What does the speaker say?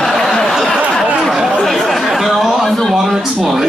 They're all underwater explorers.